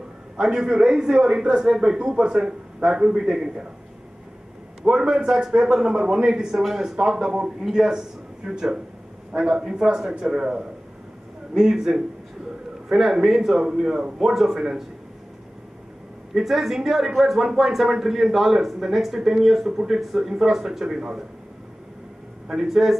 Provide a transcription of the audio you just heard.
And if you raise your interest rate by 2%, that will be taken care of. Goldman Sachs paper number 187 has talked about India's future and infrastructure needs and finance means of modes of financing. It says India requires $1.7 trillion in the next 10 years to put its infrastructure in order. And it says